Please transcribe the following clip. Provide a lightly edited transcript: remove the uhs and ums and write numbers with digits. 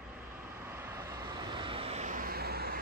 (no speech)